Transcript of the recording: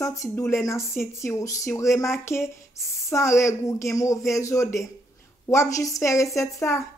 Santi doulè nan senti w, si w remake san règ ou gen movèz odè. W ap jis fè resèt sa.